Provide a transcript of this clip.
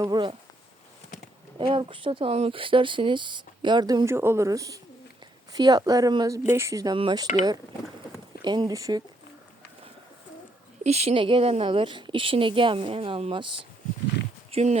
Burada. Eğer kuş satın almak isterseniz yardımcı oluruz. Fiyatlarımız 500'den başlıyor. En düşük. İşine gelen alır, işine gelmeyen almaz. Cümle.